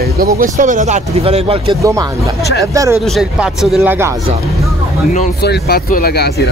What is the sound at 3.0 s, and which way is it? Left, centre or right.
Speech, centre.